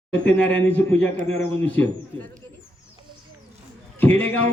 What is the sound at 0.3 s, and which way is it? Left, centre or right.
Speech, centre.